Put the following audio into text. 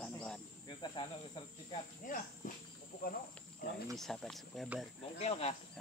Kawan-kawan. Sertifikat. Iya. Nah, ini sahabat subscriber. Bongkel kah?